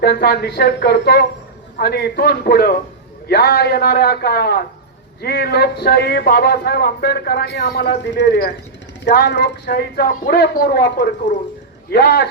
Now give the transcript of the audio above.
त्यांचा निषेध करतो आणि इथून पुढं या येणाऱ्या काळात जी लोकशाही बाबासाहेब आंबेडकरांनी आम्हाला दिलेली आहे, त्या लोकशाहीचा पुरेपूर वापर करून या.